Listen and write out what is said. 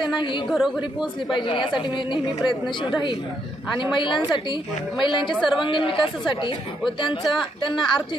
सेना ही घरोघरी पोहोचली पाहिजे यासाठी मी नेहमी प्रयत्नशील राहील आणि महिलांच्या सर्वांगीण विकासासाठी व त्यांना आर्थिक.